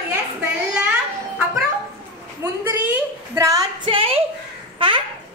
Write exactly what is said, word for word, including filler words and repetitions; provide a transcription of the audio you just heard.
S, வெல்லம், அப்புறம் முந்திரி, திராட்சை அண்ட்.